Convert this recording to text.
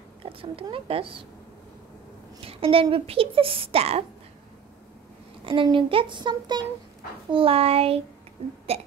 Get something like this. And then repeat the step, and then you get something like this.